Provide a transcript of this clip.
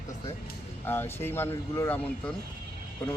করতেছে, সেই মানুষগুলোর আমন্ত্রণ। কোনো।